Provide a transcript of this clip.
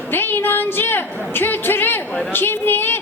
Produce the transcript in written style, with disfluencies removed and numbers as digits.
Ve inancı, kültürü, kimliği.